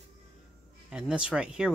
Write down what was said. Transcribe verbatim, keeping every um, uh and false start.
And this right here